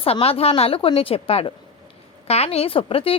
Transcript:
సమాధానాలు కొన్ని చెప్పాడు. కానీ సుప్రతీకుడు.